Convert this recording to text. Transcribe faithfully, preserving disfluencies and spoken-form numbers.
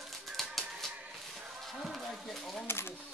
How did I get all of this?